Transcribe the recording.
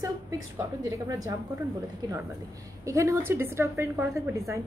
Silk mixed cotton, যেটাকে আমরা জাম cotton বলে থাকি নর্মালি। এখানে হচ্ছে ডিজিটাল প্রিন্ট করা থাকবে, ডিজাইন।